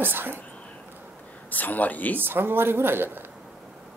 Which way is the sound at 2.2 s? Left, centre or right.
Right.